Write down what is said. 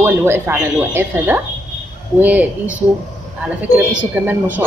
اللي واقف على الوقافه ده. وبيسو على فكرة بيسو كمان ما شاء.